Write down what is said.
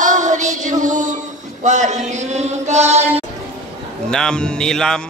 أخرجه وإن كانوا Nam nilam.